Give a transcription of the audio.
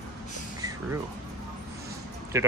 True. Did